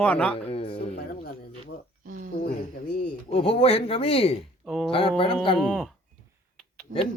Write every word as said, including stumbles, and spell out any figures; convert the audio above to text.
พ่อเนาะ เออ ซุ่มไปนำกันเนี่ยบ่ อืม ผู้เห็นก็มี เออผมบ่เห็นก็มี โอ้ ขนาดไปนำกัน เห็น